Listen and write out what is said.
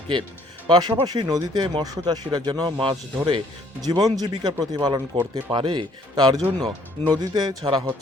পাশাপাশি নদীতে মৎস্য চাষিরা যেন মাছ ধরে জীবন জীবিকা প্রতিপালন করতে পারে, তার জন্য নদীতে ছাড়া হচ্ছে।